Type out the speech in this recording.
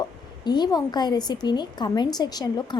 ఈ వంకాయ రెసిపీని కమెంట్ సెక్షన్లో.